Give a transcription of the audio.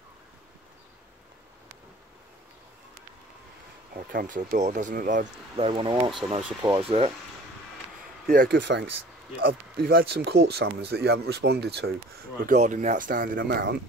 I come to the door, doesn't it? They want to answer, no surprise there. Yeah, good, thanks. Yeah. You've had some court summons that you haven't responded to regarding the outstanding amount.